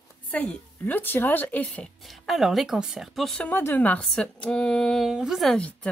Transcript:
Ça y est, le tirage est fait. Alors les cancers, pour ce mois de mars, on vous invite.